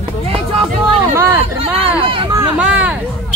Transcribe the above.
Bien, Choco. Tres más, tres más. Uno más.